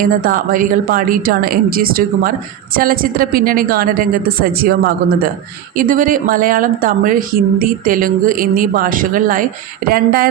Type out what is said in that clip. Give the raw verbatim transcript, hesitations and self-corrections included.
എന്ന വരികൾ പാടിയിട്ടാണ് M G Sreekumar ചലച്ചിത്ര പിന്നണി ഗാനരംഗത്ത് സജീവമാകുന്നത്. ഇതുവരെ മലയാളം, തമിഴ്, ഹിന്ദി, തെലുങ്ക് എന്നീ ഭാഷകളിലായി രണ്ടായിരത്തി.